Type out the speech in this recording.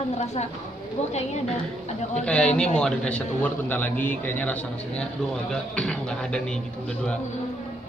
Ngerasa gue kayaknya ada Olga. Ya, kayak ini mau ada Dahsyat Award bentar lagi, kayaknya rasa-rasanya aduh Olga nggak ada nih gitu, udah dua.